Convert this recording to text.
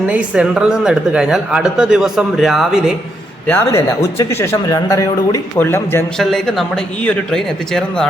ചെന്നൈ സെൻട്രലിൽ നിന്ന് എടുത്തു കഴിഞ്ഞാൽ അടുത്ത ദിവസം രാവിലെ അല്ല, ഉച്ചയ്ക്ക് ശേഷം 2:30 കൊല്ലം ജംഗ്ഷനിലേക്ക് നമ്മുടെ ഈ ഒരു ട്രെയിൻ എത്തിച്ചേരുന്നതാണ്.